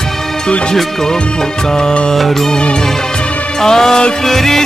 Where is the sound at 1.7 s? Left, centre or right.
Left.